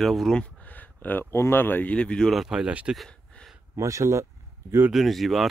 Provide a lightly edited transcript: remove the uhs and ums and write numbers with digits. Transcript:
Vurum, onlarla ilgili videolar paylaştık. Maşallah gördüğünüz gibi.